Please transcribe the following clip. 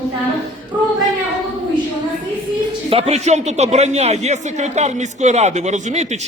Про обрання головуючого на сесії з Та при чому тут обрання? Є секретар міської ради, ви розумієте?